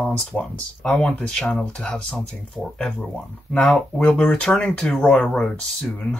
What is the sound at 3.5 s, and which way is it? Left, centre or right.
Speech, left.